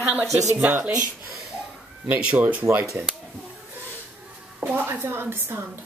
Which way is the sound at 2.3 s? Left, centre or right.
Right.